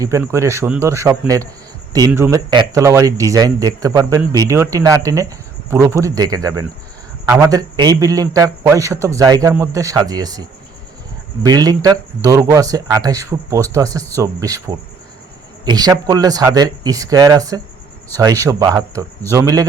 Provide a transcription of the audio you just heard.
Depend করে সুন্দর স্বপ্নের 3 রুমের একতলা বাড়ির ডিজাইন দেখতে পারবেন। ভিডিওটি না টেনে পুরোপুরি দেখে যাবেন। আমাদের এই বিল্ডিংটার কয় শতক জায়গার মধ্যে সাজিয়েছি। বিল্ডিংটার দৈর্ঘ্য আছে 28 ফুট, প্রস্থ আছে 24 ফুট। হিসাব করলে ছাদের স্কোয়ার আছে 672। জমি লেগে।